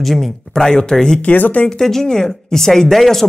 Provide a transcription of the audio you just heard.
De mim. Para eu ter riqueza, eu tenho que ter dinheiro. E se a ideia sobre